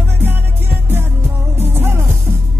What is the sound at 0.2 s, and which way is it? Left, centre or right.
Music, right.